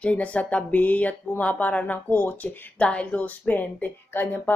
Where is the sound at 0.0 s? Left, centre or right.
Centre.